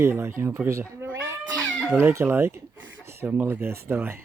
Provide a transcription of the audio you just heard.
Лайк, ну покажи. Великий лайк. Все, молодець, давай.